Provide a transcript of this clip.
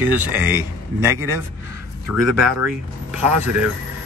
Is a negative through the battery, positive.